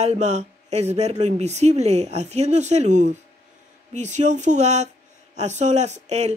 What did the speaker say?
Alma es ver lo invisible haciéndose luz. Visión fugaz, a solas él.